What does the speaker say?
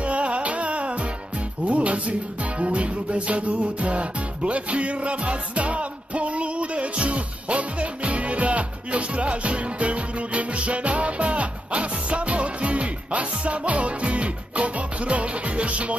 Ulazim u igru bez aduta, blefiram, a znam poludeću od nemira. Još tražim te u drugim ženama, a samo ti, ko otrov ideš moj.